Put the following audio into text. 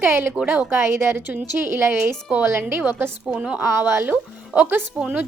కాయలు కూడా ఒక 5-6 చుంచి ఇలా వేసుకోవాలండి. ఒక స్పూను ఆవాలు, ఒక స్పూను.